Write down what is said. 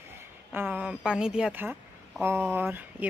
पानी दिया था और ये।